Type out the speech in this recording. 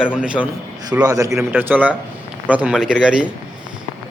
Condition, 16,000 kilometre চলা, প্রথম মালিকের গাড়ি।